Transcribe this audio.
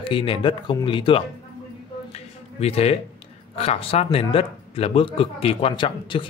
Khi nền đất không lý tưởng. Vì thế, khảo sát nền đất là bước cực kỳ quan trọng trước.